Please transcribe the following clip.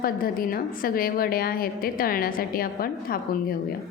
पद्धतीनं सगळे वडे आहेत ते तळण्यासाठी आपण थापून घेऊया.